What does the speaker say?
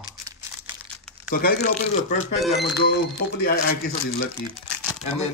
So can I get open the first pack? I'm gonna go. Hopefully I get something lucky. And then.